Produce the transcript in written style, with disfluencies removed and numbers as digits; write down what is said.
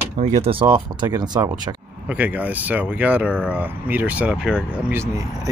Let me get this off. We'll take it inside. We'll check. Okay guys, so we got our meter set up here. I'm using the